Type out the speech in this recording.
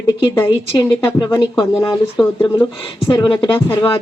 బిడ్డకి దయచేయండి నా ప్రభా. నీ కొందనాలు, స్తోత్రములు. సర్వోన్నతుడా, సర్వ.